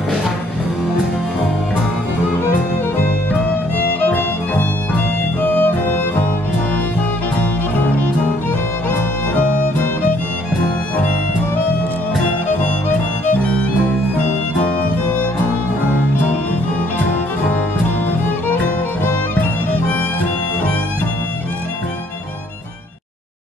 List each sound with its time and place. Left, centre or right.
4.0 s music: left